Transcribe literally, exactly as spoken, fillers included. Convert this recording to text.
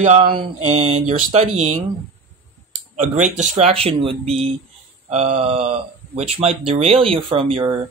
Young and you're studying, a great distraction would be, uh, which might derail you from your